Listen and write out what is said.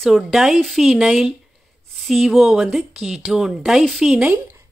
So diphenyl CO வந்து ketone, diphenyl.